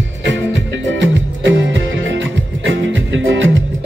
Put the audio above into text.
(no speech)